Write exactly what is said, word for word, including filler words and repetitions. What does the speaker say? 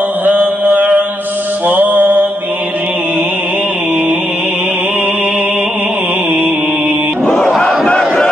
مع الصابرين.